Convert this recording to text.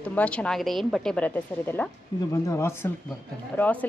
ತುಂಬ ಚೆನ್ನಾಗಿದೆ. ಏನು ಬಟ್ಟೆ ಬರುತ್ತೆ ಸರ್ ಇದೆಲ್ಲ? ಇದು ಬಂದು ರಾ ಸಿಲ್ಕ್ ಬರುತ್ತೆ. ರಾ.